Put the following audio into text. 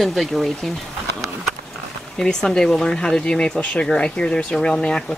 Invigorating. Maybe someday we'll learn how to do maple sugar. I hear there's a real knack with